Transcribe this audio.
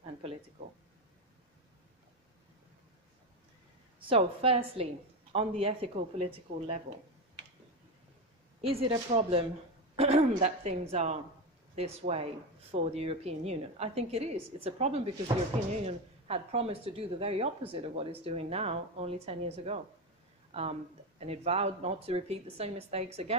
and political. So, firstly, on the ethical political level, is it a problem that things are this way for the European Union? I think it is. It's a problem because the European Union had promised to do the very opposite of what it's doing now only 10 years ago. And it vowed not to repeat the same mistakes again.